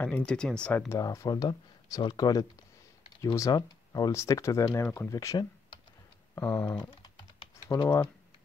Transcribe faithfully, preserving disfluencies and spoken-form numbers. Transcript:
An entity inside the folder. So I'll call it user. I will stick to their name and convention. Uh, follower.